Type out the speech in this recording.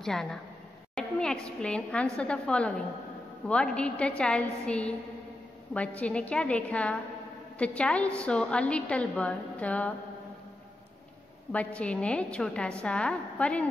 जाना। Let me explain. Answer the following. What did the child see? बच्चे ने क्या देखा? The child saw a little bird. The बच्चे ने छोटा सा परिंदा।